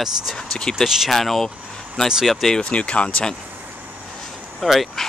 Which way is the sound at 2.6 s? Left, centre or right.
Left.